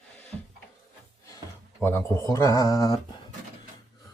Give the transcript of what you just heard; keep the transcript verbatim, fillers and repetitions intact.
Walang kukurap.